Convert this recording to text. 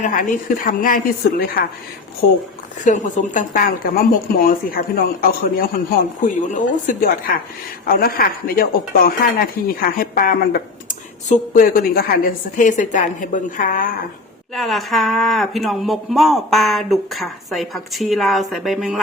นะคะ นี่คือทำง่ายที่สุดเลยค่ะโขลกเครื่องผสมต่างๆกับมาหมกหม้อสิค่ะพี่น้องเอาข้าวเหนียวห่อนๆคุยอยู่โอ้สุดยอดค่ะ เอานะคะเดี๋ยวจะอบต่อ5 นาทีค่ะ ให้ปลามันแบบ สุกเปื่อยกว่านี้ก็ค่ะเดี๋ยวจะเทใส่จานให้เบิ่งค่ะ แล้วล่ะค่ะ พี่น้องหมกหม้อปลาดุกค่ะ ใส่ผักชีลาวใส่ใบแมงลัก